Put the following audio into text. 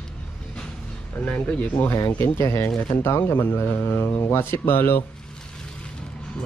Anh em cứ việc mua hàng, kiểm tra hàng rồi thanh toán cho mình là qua shipper luôn.